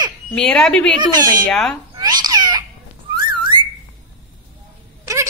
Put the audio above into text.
मेरा भी बेटू है भैया।